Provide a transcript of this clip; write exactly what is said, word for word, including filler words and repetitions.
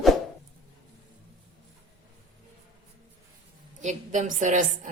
એકદમ સરસ.